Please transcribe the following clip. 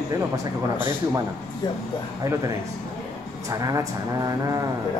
Lo que pasa es que con apariencia humana. Ahí lo tenéis. Chanana, chanana.